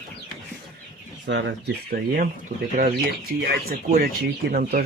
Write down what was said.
Зараз дістаємо. Тут якраз є ті яйця курячі, які нам теж.